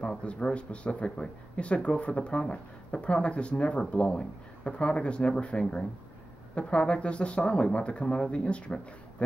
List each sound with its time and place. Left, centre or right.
0.0 s speech: left